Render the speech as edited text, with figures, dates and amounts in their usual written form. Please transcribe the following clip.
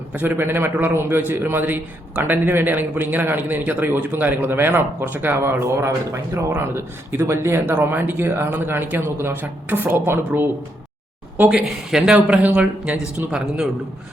പക്ഷേ ഒരു പെണ്ണിനെ മറ്റുള്ളവരുടെ മുമ്പിൽ വെച്ച് ഒരുമാതിരി കണ്ടന്റിന് വേണ്ടിയാണെങ്കിൽ പോലും ഇങ്ങനെ കാണിക്കുന്നത് എനിക്ക് അത്ര യോജിപ്പും കാര്യങ്ങളൊന്നും വേണം. കുറച്ചൊക്കെ ആവാളുള്ളൂ, ഓവറാവരുത്. ഭയങ്കര ഓവറാണിത്. ഇത് വലിയ എന്താ റൊമാൻറ്റിക് ആണെന്ന് കാണിക്കാൻ നോക്കുന്നത്, പക്ഷേ അട്ടർ ഫ്ലോപ്പാണ് ബ്രോ. ഓക്കെ, എന്റെ അഭിപ്രായങ്ങൾ ഞാൻ ജസ്റ്റ് ഒന്ന് പറഞ്ഞതേ ഉള്ളൂ.